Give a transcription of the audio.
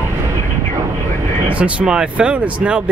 Since my phone is now